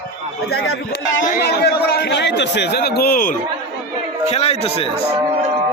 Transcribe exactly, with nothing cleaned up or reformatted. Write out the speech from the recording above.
খেলাই তো শেষ, এটা গোল, খেলাই তো শেষ।